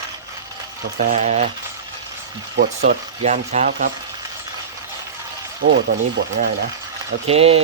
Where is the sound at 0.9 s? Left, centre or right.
Right.